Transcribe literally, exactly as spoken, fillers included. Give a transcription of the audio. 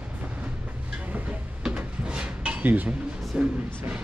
Excuse me. Certainly, sir.